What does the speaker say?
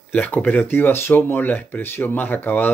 Las cooperativas somos la expresión más acabada.